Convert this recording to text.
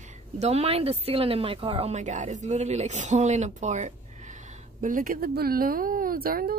Don't mind the ceiling in my car. Oh my god, it's literally like falling apart. But look at the balloons. Aren't those